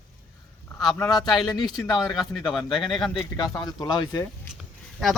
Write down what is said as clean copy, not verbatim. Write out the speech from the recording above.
আপনারা চাইলে নিশ্চিন্তে আমাদের কাছে নিতে পারেন। দেখেন এখান থেকে একটি গাছ আমাদের তোলা হয়েছে। এত।